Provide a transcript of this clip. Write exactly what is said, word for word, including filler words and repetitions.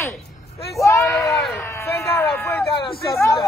Fɛn t'a la, foyi t'a la.